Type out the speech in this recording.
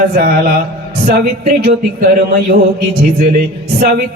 झाला. सावित्री ज्योती कर्मयोगी झिजले. सावित्री.